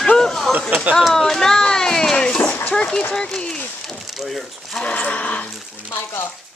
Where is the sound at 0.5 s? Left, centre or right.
Right.